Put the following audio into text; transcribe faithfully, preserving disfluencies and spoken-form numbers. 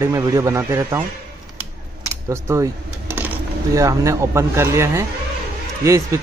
मैं वीडियो बनाते रहता हूँ दोस्तों। तो यह हमने ओपन कर लिया है। ये स्पीकर।